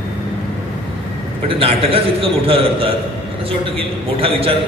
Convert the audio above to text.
पण ते नाटकच इतकं मोठं करतात, मला असं वाटतं की मोठा विचार.